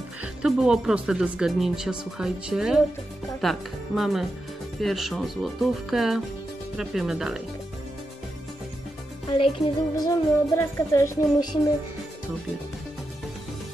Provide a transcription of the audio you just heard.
To było proste do zgadnięcia, słuchajcie. Złotówka. Tak, mamy pierwszą złotówkę. Drapiemy dalej. Ale jak nie zauważymy obrazka, to już nie musimy. Sobie.